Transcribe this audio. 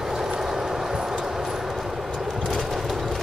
(no speech)